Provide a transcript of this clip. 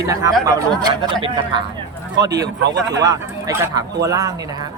นะครับมารวมกันก็จะเป็นกระถางข้อดีของเขาก็คือว่าไอกระถางตัวล่างเนี่ยนะฮะ